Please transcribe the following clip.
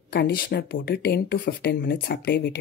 Conditioner போட்டு 10 to 15 minutes அப்படியே விட்டு.